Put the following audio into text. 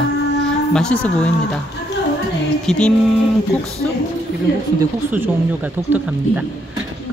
맛있어 보입니다. 비빔국수? 비빔국수인데 국수 종류가 독특합니다.